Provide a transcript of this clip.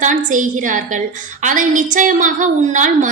தான் செய்கிறார்கள். அதை நிச்சயமாக உன்னால்